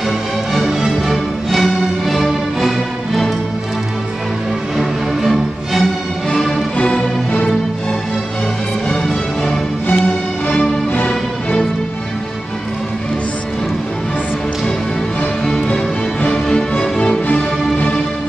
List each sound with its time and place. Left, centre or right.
0.5 s music: centre
4.7 s music: centre
15.7 s music: left
16.4 s music: left
17.3 s music: left